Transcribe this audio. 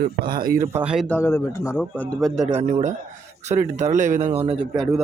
15 దాకా పెట్టున్నారు. పెద్ద పెద్ద అన్నీ కూడా. ఒకసారి వీటి ధరలు ఏ విధంగా ఉన్నాయో చెప్పి అడుగుదాం.